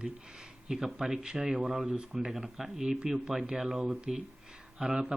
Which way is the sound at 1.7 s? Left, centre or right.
Centre.